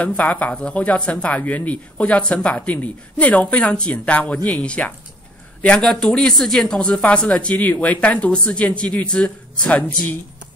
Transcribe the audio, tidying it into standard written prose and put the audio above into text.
乘法法则，或叫乘法原理，或叫乘法定理。内容非常简单，我念一下：两个独立事件同时发生的几率为单独事件几率之乘积。